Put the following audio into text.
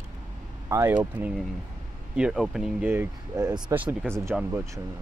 Eye-opening and ear-opening gig, especially because of John Butcher.